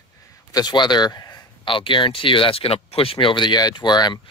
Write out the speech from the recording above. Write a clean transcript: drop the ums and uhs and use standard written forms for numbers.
This weather, I'll guarantee you that's going to push me over the edge where I'm